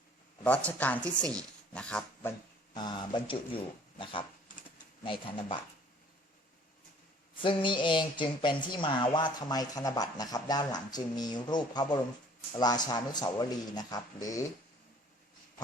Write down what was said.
รัชกาลที่ 4 นะครับ บรรจุอยู่นะครับ ในธนบัตร ซึ่งนี่เองจึงเป็นที่มาว่าทำไมธนบัตรนะครับ ด้านหลังจึงมีรูปพระบรมราชานุสาวรีย์นะครับ หรือ